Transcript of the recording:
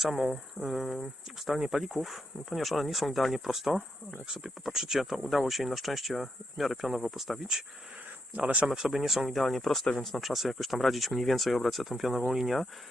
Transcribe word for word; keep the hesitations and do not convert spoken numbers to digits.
Samą y, ustalnię palików, ponieważ one nie są idealnie prosto, ale jak sobie popatrzycie, to udało się na szczęście w miarę pionowo postawić, ale same w sobie nie są idealnie proste, więc no trzeba sobie jakoś tam radzić, mniej więcej obrać sobie tą pionową linię.